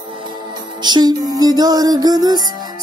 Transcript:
Şimdi dargınız.